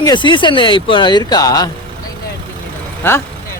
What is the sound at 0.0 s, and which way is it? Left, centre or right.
Speech, centre.